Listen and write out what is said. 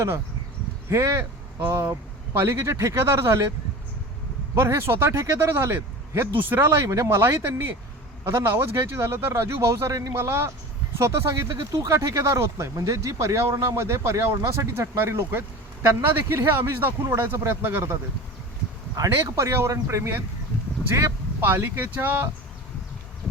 हे पालिकेचे ठेकेदार झालेत. बरं, हे स्वतः ठेकेदार झालेत, हे दुसऱ्यालाही म्हणजे मलाही त्यांनी आता नावच घ्यायची झालं तर राजीव भावसार यांनी मला स्वतः सांगितलं की तू का ठेकेदार होत नाही. म्हणजे जी पर्यावरणामध्ये पर्यावरणासाठी झटणारी लोक आहेत त्यांना देखील हे आमिष दाखवून ओढायचा प्रयत्न करतात आहेत. अनेक पर्यावरणप्रेमी आहेत जे पालिकेच्या.